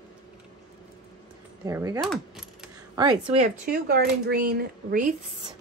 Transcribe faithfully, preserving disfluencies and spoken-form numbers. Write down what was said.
There we go. All right, so we have two garden green wreaths.